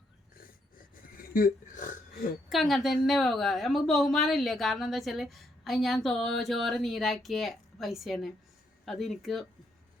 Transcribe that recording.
അങ്ങനെ തന്നെ പോവുക. നമുക്ക് ബഹുമാനമില്ലേ? കാരണം എന്താ വെച്ചാൽ അത് ഞാൻ ചോറ് നീരാക്കിയ പൈസയാണ്. അതെനിക്ക്.